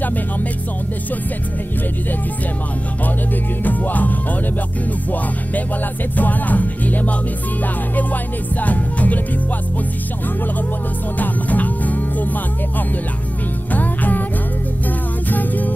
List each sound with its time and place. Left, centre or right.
3.6 s music: left
6.1 s music: left
11.1 s music: left
13.7 s music: left
15.3 s music: left